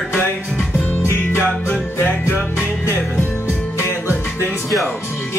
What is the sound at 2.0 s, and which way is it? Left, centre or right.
Music, left.